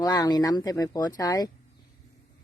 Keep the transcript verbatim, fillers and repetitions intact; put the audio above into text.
ล่างนี่น้ำแทบไม่พอใช้